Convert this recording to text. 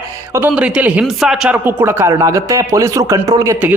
ಅದೊಂದು ರೀತಿಯಲ್ಲಿ ಹಿಂಸಾಚಾರಕ್ಕೂ ಕೂಡ ಕಾರಣ ಆಗುತ್ತೆ. ಪೊಲೀಸರು ಕಂಟ್ರೋಲ್ಗೆ.